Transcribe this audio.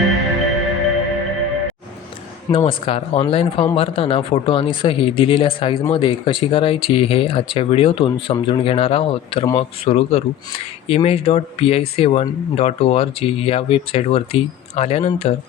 नमस्कार. Online form भरताना photo आणि सही दिलेल्या साईजमध्ये कशी करायची हे आजच्या व्हिडिओतून समजून घेणार आहोत. तर मग सुरू करू. image.pi7.org या वेबसाईटवरती आल्यानंतर.